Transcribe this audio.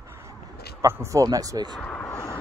Back and forth next week.